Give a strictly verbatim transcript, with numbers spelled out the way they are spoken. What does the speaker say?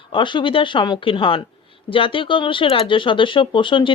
অসুবিধার সম্মুখীন হন। জাতীয় কংগ্রেসের রাজ্য সদস্য প্রসেনজিৎ।